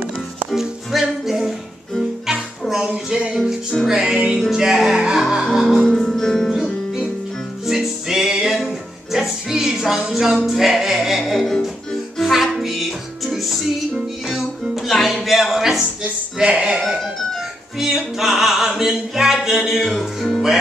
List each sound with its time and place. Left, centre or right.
0.6 s music: centre
5.9 s music: centre
6.5 s music: centre
16.4 s a sound: centre
17.7 s music: centre
19.8 s music: centre